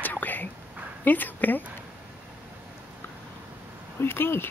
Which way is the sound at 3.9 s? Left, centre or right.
Left.